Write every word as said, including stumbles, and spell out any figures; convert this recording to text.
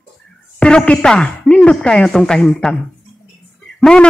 Pero kita, nindot kayo itong kahimtang. Mao na.